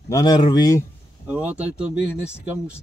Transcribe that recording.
Na nervy. No a tady to bych dneska musel.